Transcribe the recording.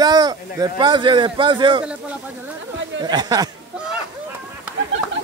Despacio, despacio.